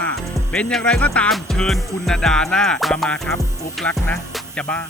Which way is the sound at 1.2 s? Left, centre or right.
Left.